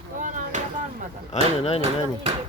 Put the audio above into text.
Doğan abiye varmadan. Aynen.